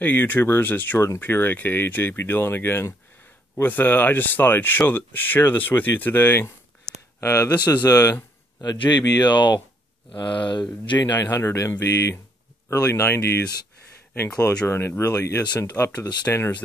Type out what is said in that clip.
Hey YouTubers, it's Jordan Peer, aka JP Dillon again. With I just thought I'd share this with you today. This is a JBL J900 MV early 90s enclosure, and it really isn't up to the standards.